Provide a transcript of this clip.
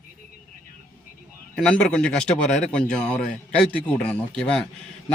என் நண்பர் கொஞ்சம் கஷ்டப்படுறாரு, கொஞ்சம் அவரை கை தூக்கி விட்றேன், ஓகேவா?